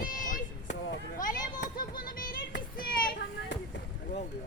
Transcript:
Bak şimdi sal abine. Voleybol topunu verir misin? Kural ya.